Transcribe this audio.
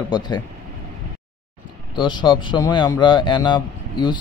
পথে। তো সব সময় আমরা এনাফ ইউজ।